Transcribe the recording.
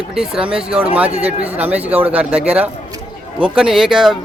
ZPTC Ramesh Goud, మాజీ ZPTC Ramesh Goud గారి దగ్గర ఒక్కని ఏక.